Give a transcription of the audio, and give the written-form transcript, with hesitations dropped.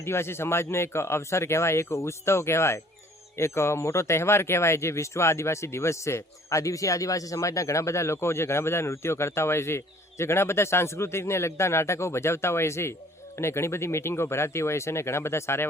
આદિવાસી સમાજનો એક અવસર કહેવાય, એક ઉત્સવ કહેવાય, એક મોટો તહેવાર કહેવાય, જે વિશ્વ આદિવાસી દિવસ છે. આ દિવસે આદિવાસી સમાજના ઘણા બધા લોકો જે ઘણા બધા નૃત્યો કરતા હોય છે, જે ઘણા બધા સાંસ્કૃતિકને લગતા નાટકો ભજવતા હોય છે અને ઘણી બધી મિટિંગો ભરાતી હોય છે અને ઘણા બધા સારા.